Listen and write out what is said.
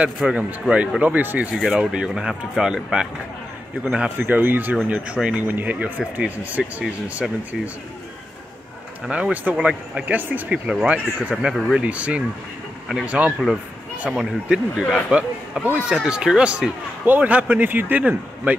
Program's great, but obviously as you get older, you're going to have to dial it back. You're going to have to go easier on your training when you hit your 50s and 60s and 70s. And I always thought, well, I guess these people are right, because I've never really seen an example of someone who didn't do that. But I've always had this curiosity, what would happen if you didn't make